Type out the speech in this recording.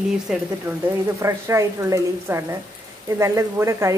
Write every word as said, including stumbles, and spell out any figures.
Leaves എടുത്തിട്ടുണ്ട്. ഇത് fresh ആയിട്ടുള്ള ലീവ്സാണ്. ഇത് നല്ലതുപോലെ കഴുകി.